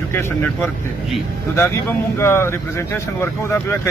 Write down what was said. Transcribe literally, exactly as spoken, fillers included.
ایجوکیشن نیټورک دی. جی. نو دا غي به مونږ ریپرزنټیشن ورکو، دا به.